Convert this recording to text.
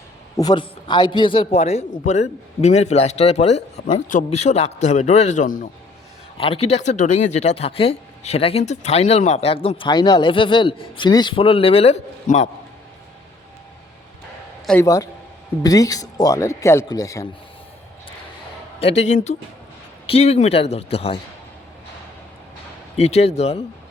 উপর আইপিএসের পরে উপরের বিমের প্লাস্টারের পরে আপনার 2400 রাখতে হবে ডোরের জন্য। আর্কিটেকচার ড্রয়িংয়ে যেটা থাকে সেটা কিন্তু ফাইনাল মাপ, একদম final FFL finish floor লেভেলের মাপ। এইবার ব্রিক্স ওয়ালের ক্যালকুলেশান, এটি কিন্তু কিউবিক মিটারে ধরতে হয়। ইটের দল।